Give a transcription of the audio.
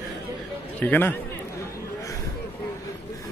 ठीक है ना।